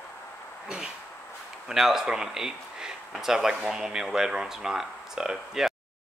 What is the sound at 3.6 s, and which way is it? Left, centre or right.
Speech, right.